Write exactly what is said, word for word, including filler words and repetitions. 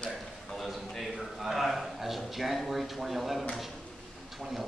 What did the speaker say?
Second. All those in favor? Aye. As of January twenty eleven, twenty